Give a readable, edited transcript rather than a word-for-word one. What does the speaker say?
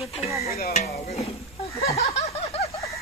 Govinda.